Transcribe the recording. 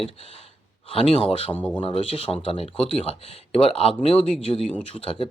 হানি হওয়ার সম্ভাবনা রয়েছে, সন্তানের ক্ষতি হয়। এবার আগ্নেয় দিক যদি উঁচু থাকে।